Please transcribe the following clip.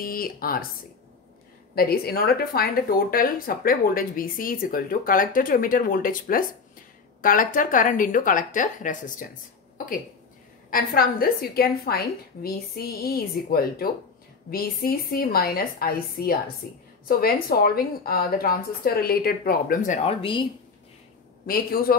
ICRC. That is, in order to find the total supply voltage, VCE is equal to collector to emitter voltage plus collector current into collector resistance. Okay. And from this you can find VCE is equal to VCC minus ICRC. So when solving the transistor related problems and all, we make use of